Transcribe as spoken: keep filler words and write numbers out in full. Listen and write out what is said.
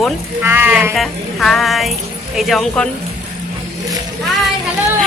বোন প্রিয়াঙ্কা, হাই। এই যে অঙ্কন। Hi, hello.